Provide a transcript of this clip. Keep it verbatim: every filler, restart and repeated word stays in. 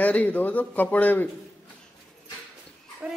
ही दो तो कपड़े भी।